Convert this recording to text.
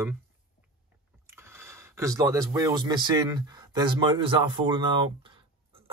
Because like there's wheels missing, there's motors that are falling out.